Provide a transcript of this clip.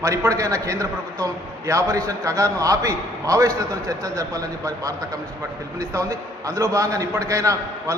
మరి ఇప్పటికైనా కేంద్ర ప్రభుత్వం ఈ ఆపరేషన్ కగార్ను ఆపి మావోయిస్టులతో చర్చలు జరపాలని చెప్పి భారత కమ్యూనిస్ట్ పార్టీ పిలుపునిస్తూ ఉంది. అందులో భాగంగా ఇప్పటికైనా వాళ్ళు